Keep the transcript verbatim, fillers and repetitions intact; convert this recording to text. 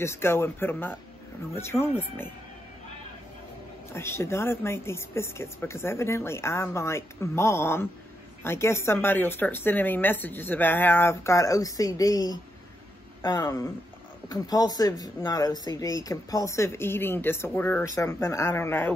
Just go and put them up. I don't know what's wrong with me. I should not have made these biscuits because evidently I'm like mom. I guess somebody will start sending me messages about how I've got O C D, um, compulsive, not O C D, compulsive eating disorder or something. I don't know.